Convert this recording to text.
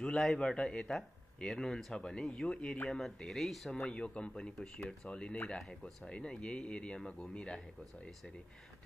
जुलाईबाट यता हेर्नुहुन्छ भने यो एरियामा धेरै समय यो कम्पनीको सेयर चलि नै राखेको छ हैन, यही एरियामा घुमिराखेको छ यसरी।